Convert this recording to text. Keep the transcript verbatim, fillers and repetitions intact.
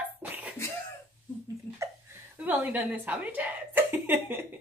We've only done this how many times?